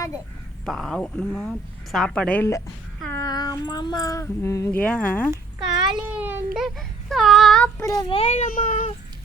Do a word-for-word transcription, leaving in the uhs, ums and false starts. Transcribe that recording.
பாவம், நம்ம சாப்பாடே இல்லை. ஆமாம்மா. ம், ஏன்? காலையிலேருந்து சாப்பிடவே இல்லைம்மா.